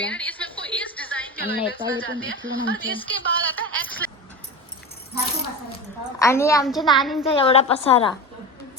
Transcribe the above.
आणि नेपाळी पण उठलं म्हणजे. आणि आमच्या नानींचा एवढा पसारा.